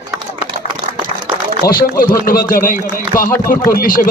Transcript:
অসংখ্য ধন্যবাদ জানাই পাহাড়পুর পল্লী সেবা।